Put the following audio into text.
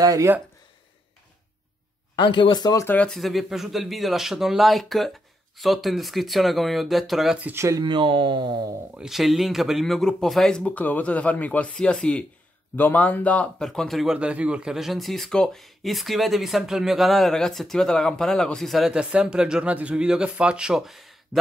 Serie. Anche questa volta, ragazzi, se vi è piaciuto il video lasciate un like. Sotto in descrizione, come vi ho detto, ragazzi, c'è il link per il mio gruppo Facebook dove potete farmi qualsiasi domanda per quanto riguarda le figure che recensisco. Iscrivetevi sempre al mio canale, ragazzi, attivate la campanella così sarete sempre aggiornati sui video che faccio.